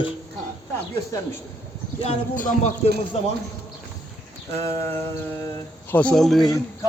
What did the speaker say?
Ha, tamam, göstermiştim. Yani buradan baktığımız zaman Hasarlı yeri.